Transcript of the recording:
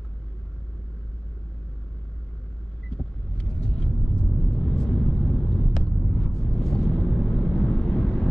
(no speech)